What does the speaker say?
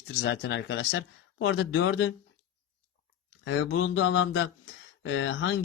Zaten arkadaşlar. Bu arada 4'ün bulunduğu alanda hangi